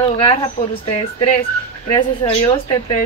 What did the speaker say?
Garra por ustedes tres. Gracias a Dios te